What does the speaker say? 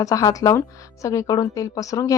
हात लावून सगळीकडून तेल पसरून घ्या.